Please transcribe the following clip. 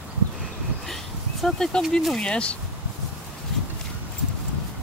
Co ty kombinujesz?